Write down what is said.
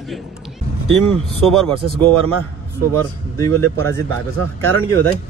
Team sober versus गोबरमा sober 2 गोलले पराजित भएको छ। कारण के हो दाइ?